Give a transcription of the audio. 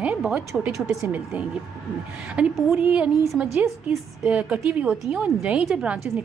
बहुत छोटे छोटे से मिलते हैं ये, यानी पूरी यानी समझिए इसकी कटी हुई होती हैं और नई जब ब्रांचेस।